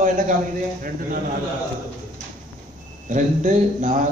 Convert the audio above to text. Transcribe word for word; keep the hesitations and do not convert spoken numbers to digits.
என்ன காமிக்குது? ரெண்டு நாலு ஆறு பத்து. ரெண்டு நாலு.